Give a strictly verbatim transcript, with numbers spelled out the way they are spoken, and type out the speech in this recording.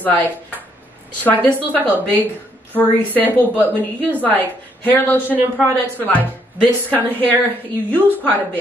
Like, like this looks like a big free sample, but when you use like hair lotion and products for like this kind of hair, you use quite a bit.